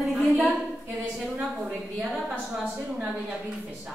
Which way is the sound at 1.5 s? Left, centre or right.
Centre.